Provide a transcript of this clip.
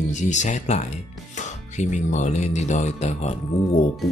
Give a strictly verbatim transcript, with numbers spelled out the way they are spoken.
Mình reset lại, khi mình mở lên thì đòi tài khoản Google cũ.